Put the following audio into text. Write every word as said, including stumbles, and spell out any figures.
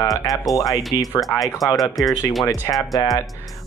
Uh, Apple I D for iCloud up here, so you wanna tap that.